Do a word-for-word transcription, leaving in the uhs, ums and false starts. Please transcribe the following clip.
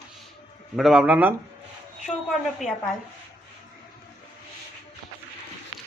Madam, আপনার নাম? সৌপর্ণপ্রিয়া পাল।